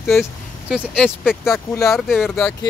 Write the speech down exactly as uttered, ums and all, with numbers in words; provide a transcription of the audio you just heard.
Entonces, esto es espectacular, de verdad que.